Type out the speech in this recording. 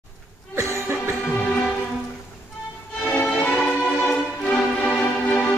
(no speech)